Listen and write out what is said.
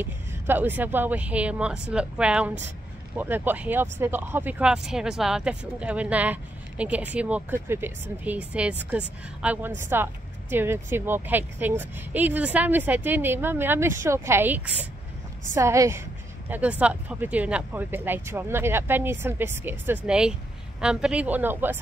But we said, while we're here, might as well look round what they've got here. Obviously they've got Hobbycraft here as well. I definitely go in there and get a few more cookery bits and pieces because I want to start doing a few more cake things. Even Sammy said, didn't he, Mummy, I miss your cakes. So I'm going to start probably doing that probably a bit later on. Not that Ben needs some biscuits, doesn't he? Believe it or not, what's